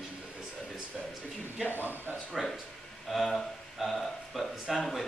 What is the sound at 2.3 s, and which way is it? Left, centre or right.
A man's voice, centre.